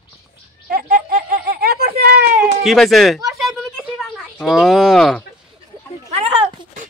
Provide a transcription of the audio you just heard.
কি পাইছে? ও।